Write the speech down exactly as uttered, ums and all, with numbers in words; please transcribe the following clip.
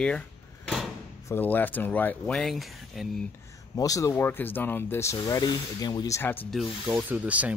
Here for the left and right wing, and most of the work is done on this already. Again, we just have to do go through the same